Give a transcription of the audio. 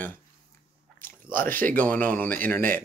A lot of shit going on on the internet,